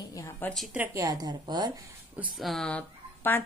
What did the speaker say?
यहाँ पर चित्र के आधार पर उस 5।